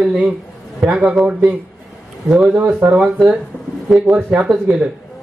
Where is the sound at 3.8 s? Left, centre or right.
Centre.